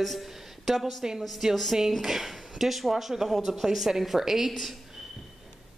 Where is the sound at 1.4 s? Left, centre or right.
Centre.